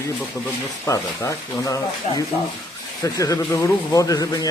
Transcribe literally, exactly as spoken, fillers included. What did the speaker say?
Bo podobno spada, tak? I ona, i, i chcecie, żeby był ruch wody, żeby nie